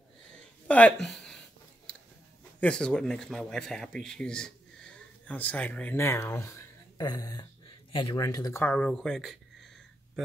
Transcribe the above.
But this is what makes my wife happy. She's outside right now. Had to run to the car real quick.